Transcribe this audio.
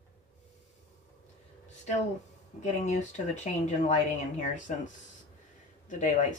Still getting used to the change in lighting in here since the daylight